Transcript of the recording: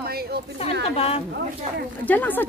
Saan ka ba? Diyan lang sa